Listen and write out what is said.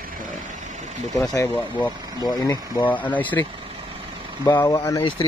Kebetulan saya bawa anak istri. Bawa anak istri.